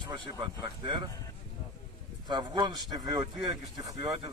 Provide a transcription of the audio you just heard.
Μας είπαν τρακτέρ, θα βγουν στη Βοιωτία και στη Φθιώτιδα.